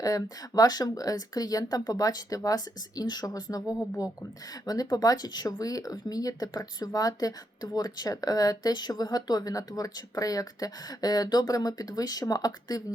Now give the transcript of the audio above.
Вашим клієнтам побачити вас з іншого, з нового боку. Вони побачать, що ви вмієте працювати творче, те, що ви готові на творчі проєкти. Добре, ми підвищимо активність.